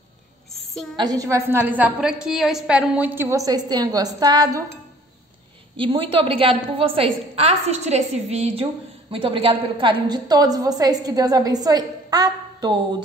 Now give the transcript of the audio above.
Sim. A gente vai finalizar por aqui. Eu espero muito que vocês tenham gostado. E muito obrigado por vocês assistirem esse vídeo. Muito obrigado pelo carinho de todos vocês. Que Deus abençoe a todos.